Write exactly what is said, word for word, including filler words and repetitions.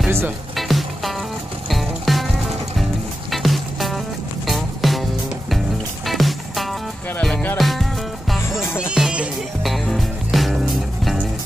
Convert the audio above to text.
Listo. Cara a la cara.